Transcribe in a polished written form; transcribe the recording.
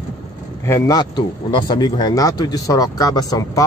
Renato, o nosso amigo Renato de Sorocaba, São Paulo.